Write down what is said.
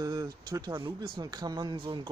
Töte Anubis, dann kann man so ein